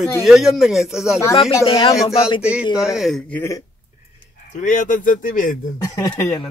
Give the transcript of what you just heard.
Y ella anda en ese Papi, te amo, papi, te quiero. ¿Tú creías el sentimiento? Ella no.